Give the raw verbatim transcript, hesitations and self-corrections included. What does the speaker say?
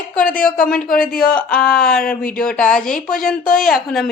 করে দিও, কমেন্ট করে দিও। আর ভিডিওটা আজ এই পর্যন্তই। এখন আমি।